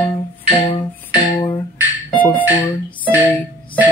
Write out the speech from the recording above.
4 4 4 4 6.